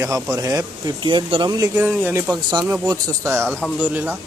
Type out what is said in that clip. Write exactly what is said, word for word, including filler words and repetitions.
यहाँ पर है फिफ्टी एट दरम, लेकिन यानी पाकिस्तान में बहुत सस्ता है अल्हम्दुलिल्लाह।